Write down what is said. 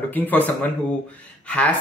Looking for someone who has